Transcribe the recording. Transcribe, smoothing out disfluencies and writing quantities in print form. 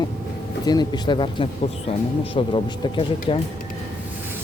Ціни пішли вверх не по всьому. Ну що зробиш, таке життя.